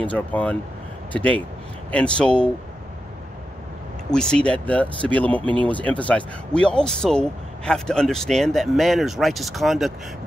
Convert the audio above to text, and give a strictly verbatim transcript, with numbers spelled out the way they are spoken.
Are upon today. And so we see that the Sabil al-Mu'mineen was emphasized. We also have to understand that manners, righteous conduct,